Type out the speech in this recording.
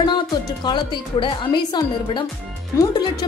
Corona தொற்று காலத்தில் கூட அமேசான் நிறுவனம் 3 லட்சம்.